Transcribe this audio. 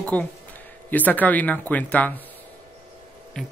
Y esta cabina cuenta en